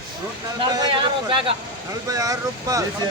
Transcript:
145 రూపాయలు, 46 రూపాయలు.